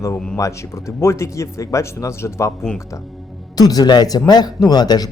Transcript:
Новому матчі проти Больтиків, як бачите, у нас вже два пункта. Тут з'являється Мег, ну вона теж.